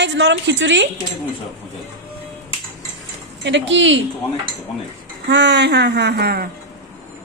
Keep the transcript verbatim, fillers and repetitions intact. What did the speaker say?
নরম খিচুড়ি। এটা কি? অনেক অনেক। হ্যাঁ হ্যাঁ হ্যাঁ হ্যাঁ।